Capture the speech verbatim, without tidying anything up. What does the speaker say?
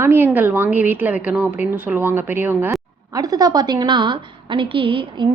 தானியங்கள் வாங்கி வீட்டில் வைக்கணும் அப்படின்னு சொல்லுவாங்க பெரியவங்க. அடுத்ததாக பார்த்தீங்கன்னா அன்றைக்கி.